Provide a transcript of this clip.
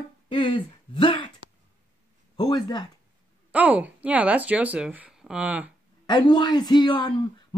Is that? Who is that? Oh, yeah, that's Joseph. And why is he on